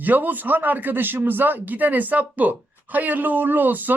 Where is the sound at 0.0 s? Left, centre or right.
Right.